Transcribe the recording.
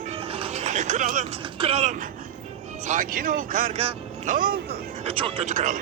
Kralım, kralım. Sakin ol karga. Ne oldu? Çok kötü kralım.